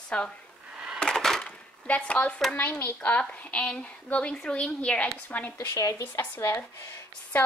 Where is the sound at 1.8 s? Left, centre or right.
Left.